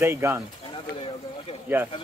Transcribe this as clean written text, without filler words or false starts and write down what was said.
Day gone. Another day, okay. Yes.